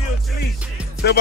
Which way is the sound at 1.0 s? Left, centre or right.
Left.